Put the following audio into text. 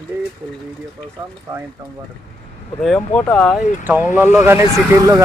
Full video కోసం సాయంత్రం వరకు. ఉదయం పూట ఈ టౌన్లలో కానీ సిటీల్లో.